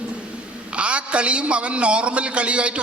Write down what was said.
ആ കളിയും അവൻ നോർമൽ കളിയുമായിട്ട്.